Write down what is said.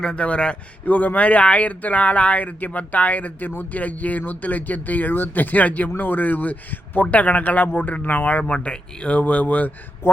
தவிர இவங்க மாதிரி 1004, 1010, 1100 லட்சம், 100 லட்சத்து 75 லட்சம்னு ஒரு பொட்டை கணக்கெல்லாம் போட்டுட்டு நான் வாழ மாட்டேன்.